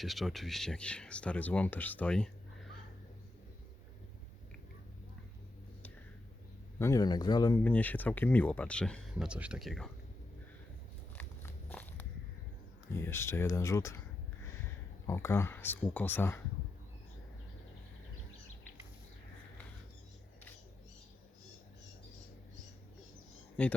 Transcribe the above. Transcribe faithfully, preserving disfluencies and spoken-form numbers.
Jeszcze oczywiście jakiś stary złom też stoi. No nie wiem jak wy, ale mnie się całkiem miło patrzy na coś takiego. I jeszcze jeden rzut oka z ukosa. I